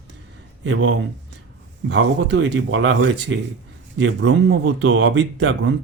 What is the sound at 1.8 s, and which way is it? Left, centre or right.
Speech, right.